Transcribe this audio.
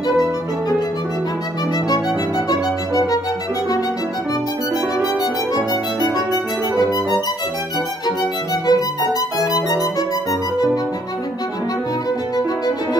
(no speech)